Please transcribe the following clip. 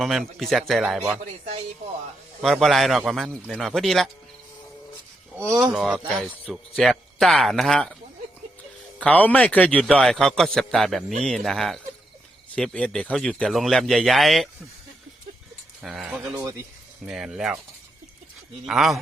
บ่แม่นพี่แซกใจหลายบ่ บ่ได้ใส่พ่อ บ่หลายดอกประมาณหน่อยๆพอดีละ โอ้ รอไก่สุกแสบตานะฮะ เขาไม่เคยหยุดดอยเขาก็แสบตาแบบนี้นะฮะ เชฟเอสเด็กเขาอยู่แต่โรงแรมใหญ่ๆ บังกะโลติ แน่นแล้ว นี่ เอา